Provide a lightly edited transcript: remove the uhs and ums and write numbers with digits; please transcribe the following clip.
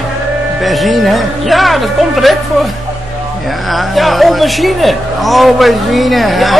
Benzine? Ja, dat komt der ek foar. Ja. Ja, aubergine. Aubergine. Ja,